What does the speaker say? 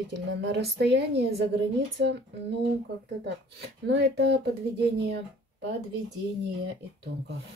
На расстоянии, за границей, ну, как-то так. Но это подведение итогов.